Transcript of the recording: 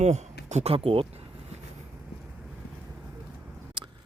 국화꽃.